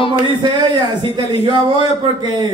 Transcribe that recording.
Como dice ella, si te eligió a vos es porque